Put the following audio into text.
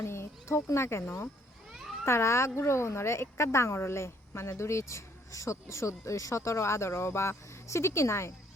Thok na keno, tara gurogunore ekka dangor ole, mane duri 17, 18 ba sidikke nai.